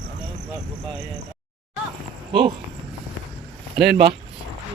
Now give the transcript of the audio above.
Ano, babae yata. Oh. Ano yun ba?